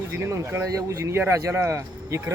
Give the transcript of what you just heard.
उजनी मंकळा या उजनी या राजाला.